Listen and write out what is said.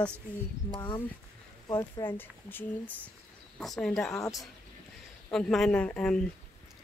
Was wie Mom, Boyfriend, Jeans, so in der Art. Und meine